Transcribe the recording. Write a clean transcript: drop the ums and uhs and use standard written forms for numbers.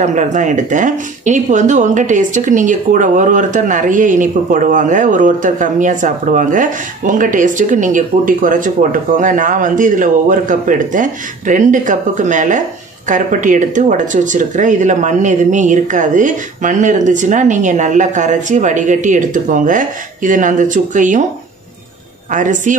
Tumbler தான் எடுத்தேன். இனிப்பு வந்து உங்கள் டேஸ்ட்டுக்கு நீங்கள் கூட, ஒரு ஒருத்தர் நிறைய இனிப்பு போடுவாங்க, ஒரு ஒருத்தர் கம்மியாக சாப்பிடுவாங்க. உங்கள் டேஸ்ட்டுக்கு நீங்கள் கூட்டி குறைச்சி போட்டுக்கோங்க. நான் வந்து இதில் ஒவ்வொரு கப் எடுத்தேன். 2 கப்புக்கு மேலே கருப்பட்டி எடுத்து உடச்சி வச்சுருக்கிறேன். இதில் மண் எதுவுமே இருக்காது. மண் இருந்துச்சுன்னா நீங்கள் நல்லா கரைச்சி வடிகட்டி எடுத்துக்கோங்க. இதை நான் அந்த சுக்கையும் அரிசி.